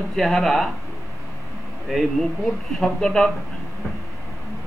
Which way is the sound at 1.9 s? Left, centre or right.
Centre.